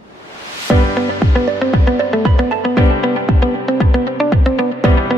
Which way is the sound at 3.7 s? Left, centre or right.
Centre.